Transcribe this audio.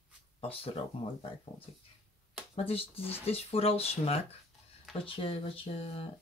Past er ook mooi bij, vond ik. Maar het is vooral smaak wat je.